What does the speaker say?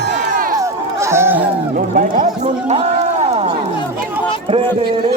ลุ้นไปครับลุ้น เรือ